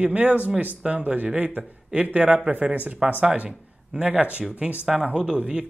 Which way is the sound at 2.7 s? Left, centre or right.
Right.